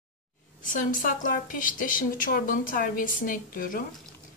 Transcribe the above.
Sarımsaklar pişti. Şimdi çorbanın terbiyesini ekliyorum.